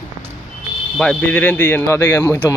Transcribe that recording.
Bai, bidirendi iyen no degem mui tomare.